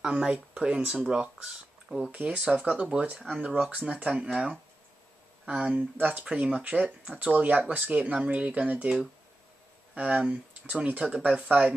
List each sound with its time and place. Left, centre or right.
0.0 s speech: centre
5.9 s speech: right
9.9 s speech: right